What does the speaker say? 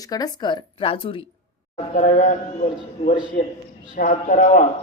Kadaskar, Rajuri. 76व्या वर्षी 76वा.